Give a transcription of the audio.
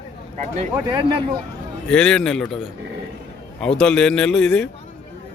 ఒకటి 7 నెలలు. ఏది 7 నెలలు ఉంటుంది? అవతలది 7 నెలలు, ఇది?